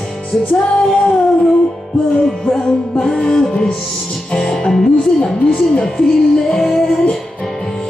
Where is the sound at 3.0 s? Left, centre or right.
Centre.